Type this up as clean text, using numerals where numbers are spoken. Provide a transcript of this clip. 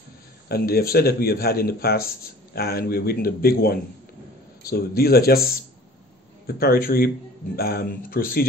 And they have said that we have had in the past, and we're waiting the big one. So these are just preparatory procedures.